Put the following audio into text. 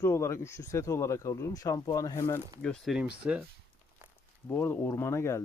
Olarak üçlü set olarak alıyorum. Şampuanı hemen göstereyim size. Bu arada ormana geldim.